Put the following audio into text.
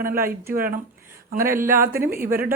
Light വേണം, അങ്ങനെ എല്ലാത്തിനും ഇവരുടെ.